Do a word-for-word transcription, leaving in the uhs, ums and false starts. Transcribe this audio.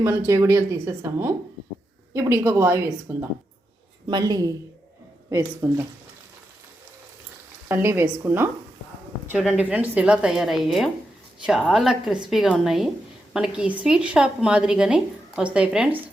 మనం చేగుడియాలు తీసేసాము. ఇప్పుడు ఇంకొక వాయి వేసుకుందాం. మళ్ళీ వేసుకుందాం. మళ్ళీ వేసుకున్నాం. చూడండి ఫ్రెండ్స్, ఇలా తయారయ్యాయి. చాలా క్రిస్పీగా ఉన్నాయి. మనకి స్వీట్ షాప్ మాదిరిగానే వస్తాయి ఫ్రెండ్స్.